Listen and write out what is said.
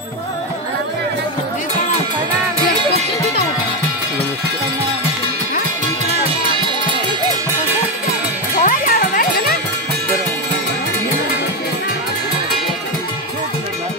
नमस्ते।